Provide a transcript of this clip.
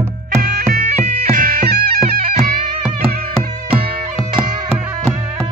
(no speech)